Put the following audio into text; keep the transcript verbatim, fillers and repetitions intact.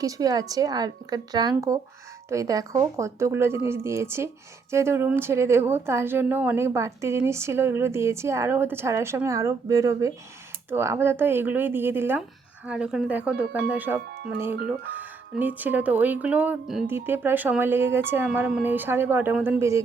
কিছুই আছে, আর একটা ট্রাঙ্কও। তো এই দেখো কতগুলো জিনিস দিয়েছি, যেহেতু রুম ছেড়ে দেবো তার জন্য অনেক বাড়তি জিনিস ছিল, এগুলো দিয়েছি। আরও হয়তো ছাড়ার সময় আরও বেরোবে, তো আপাতত এগুলোই দিয়ে দিলাম। আর ওখানে দেখো দোকানদার সব মানে এগুলো নিচ্ছিলো, তো ওইগুলো দিতে প্রায় সময় লেগে গেছে আমার, মানে ওই সাড়ে বারোটার মতন বেজে।